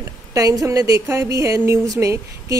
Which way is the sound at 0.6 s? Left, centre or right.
Right.